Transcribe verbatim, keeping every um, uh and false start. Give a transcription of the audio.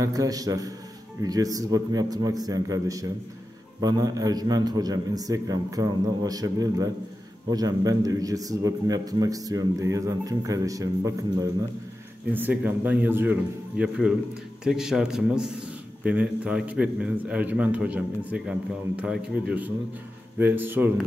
Arkadaşlar, ücretsiz bakım yaptırmak isteyen kardeşlerim bana Ercüment Hocam Instagram kanalından ulaşabilirler. Hocam ben de ücretsiz bakım yaptırmak istiyorum diye yazan tüm kardeşlerim bakımlarını Instagram'dan yazıyorum, yapıyorum. Tek şartımız beni takip etmeniz. Ercüment Hocam Instagram kanalını takip ediyorsunuz ve sorun.